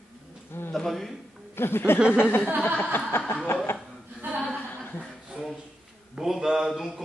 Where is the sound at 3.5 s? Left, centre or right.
Left.